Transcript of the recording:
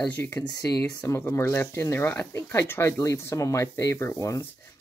As you can see, some of them are left in there. I think I tried to leave some of my favorite ones.